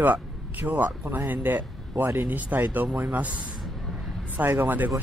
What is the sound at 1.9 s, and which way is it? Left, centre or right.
Speech, right.